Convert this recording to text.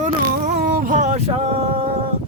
ভাষা।